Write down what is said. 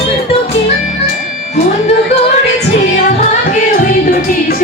তোকে বন্ধ করেছে আমাকে ওই দুটি।